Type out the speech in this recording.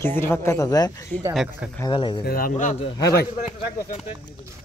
খিচুড়ি পাক্কা আছে, এক খাইবা লাগবে। হ্যাঁ ভাই।